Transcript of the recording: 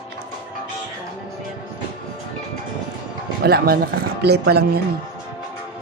Kanan pa yan. Wala man, nakaka-apply pa lang yan eh.